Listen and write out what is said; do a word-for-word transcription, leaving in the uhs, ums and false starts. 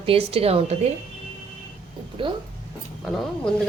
టేస్ట్గా ఉంటుంది. ఇప్పుడు మనం ముందుగా.